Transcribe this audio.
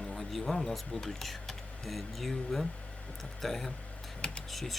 Div а у нас будуть div и, так, теги 6.